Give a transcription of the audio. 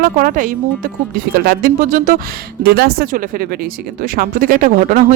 করাটা এই মুহূর্তে খুব ডিফিকাল্ট। রাত দিন পর্যন্ত দেদারসে চলে ফিরে বেরিয়েছি, কিন্তু সাম্প্রতিক একটা ঘটনা।